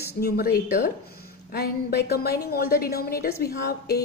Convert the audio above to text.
Numerator, and by combining all the denominators we have a